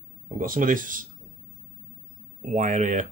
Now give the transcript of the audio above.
I've got some of this wire here.